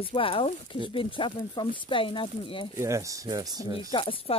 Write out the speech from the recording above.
As well, because you've been travelling from Spain, haven't you? Yes, yes. And you've got as far